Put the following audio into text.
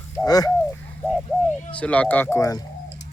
สุดหล่อกอกวน